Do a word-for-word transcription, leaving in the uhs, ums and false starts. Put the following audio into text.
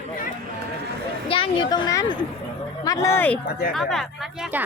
ย่างอยู่ตรงนั้น มัดเลย มัดแยก เอาแบบมัดแยก จ้ะ